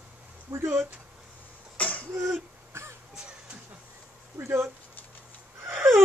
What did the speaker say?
We got red. We got.